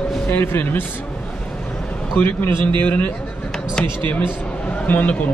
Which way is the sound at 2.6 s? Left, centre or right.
Left.